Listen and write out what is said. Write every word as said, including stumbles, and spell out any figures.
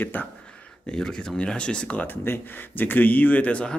겠다. 네, 이렇게 정리를 할 수 있을 것 같은데 이제 그 이유에 대해서.